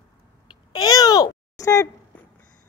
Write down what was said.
Ew! Said.